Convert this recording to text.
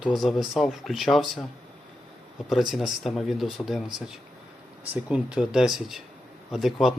Зависав, включався. Операційна система Windows 11. Секунд 10 адекватно.